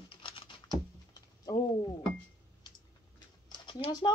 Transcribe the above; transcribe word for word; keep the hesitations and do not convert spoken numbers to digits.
Oh. You want to smell?